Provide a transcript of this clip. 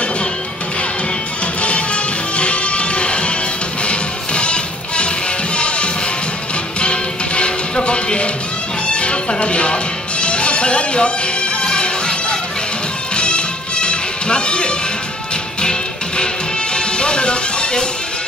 ちょっと OK。ちょっと下がるよ。ちょっと下がるよ。まっすぐ。どうなの？ OK。